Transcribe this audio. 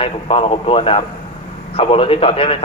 ให้ถูกต้องและครบถ้วนนะครับ ขบวนรถที่จอดเทียบใน